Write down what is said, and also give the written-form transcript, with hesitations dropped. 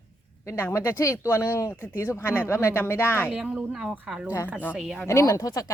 เป็นด่างมันจะชื่ออีกตัวหนึ่งเศรษฐีสุพรรณเนี่ยแล้วแม่จำไม่ได้ ก็เลี้ยงลุ้นเอาค่ะลุ้นกัดสีเอา อันนี้เหมือนทศ